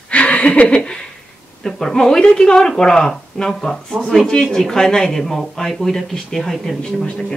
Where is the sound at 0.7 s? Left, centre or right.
Centre.